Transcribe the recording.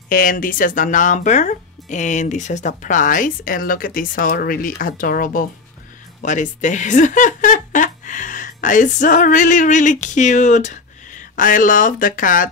And this is the number, and this is the price. And look at this, so really adorable. What is this? It's so really, really cute. I love the cat.